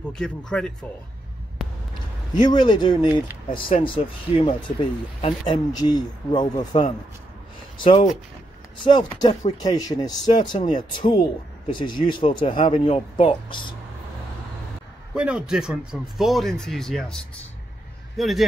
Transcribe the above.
Give them credit for. You really do need a sense of humour to be an MG Rover fan. So self-deprecation is certainly a tool that is useful to have in your box. We're no different from Ford enthusiasts. The only